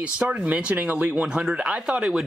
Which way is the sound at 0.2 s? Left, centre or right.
Centre.